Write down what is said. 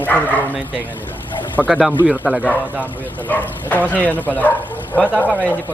Full grown na yung tenga nila. Pagka Dumbo ear talaga. Oo, Dumbo yun talaga. Ito kasi ano pala, bata pa kaya hindi pa.